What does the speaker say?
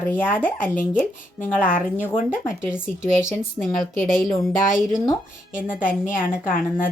അറിയാതെ അല്ലെങ്കിൽ നിങ്ങൾ അറിഞ്ഞുകൊണ്ട് മറ്റൊരു സിറ്റുവേഷൻസ് നിങ്ങൾക്കിടയിൽ ഉണ്ടായിരുന്നു എന്ന് തന്നെയാണ് കാണുന്നത്.